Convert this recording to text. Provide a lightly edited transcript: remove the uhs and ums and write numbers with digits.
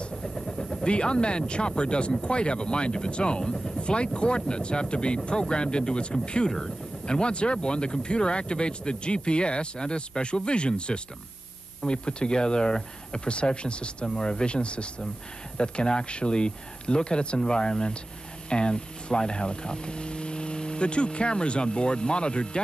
The unmanned chopper doesn't quite have a mind of its own. Flight coordinates have to be programmed into its computer, and once airborne, the computer activates the GPS and a special vision system. We put together a perception system or a vision system that can actually look at its environment and fly the helicopter. The two cameras on board monitor